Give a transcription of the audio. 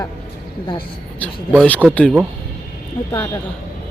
দাস। বয়স কত হইব? ওই তো 18।